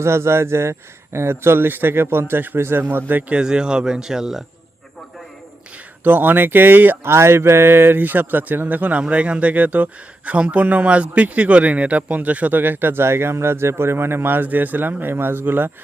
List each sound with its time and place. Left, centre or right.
0.0 s speech: right
3.3 s speech: centre
6.0 s speech: right